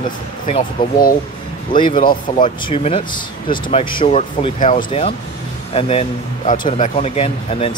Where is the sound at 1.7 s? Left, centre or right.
Centre.